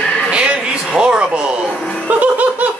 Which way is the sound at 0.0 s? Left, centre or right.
Left.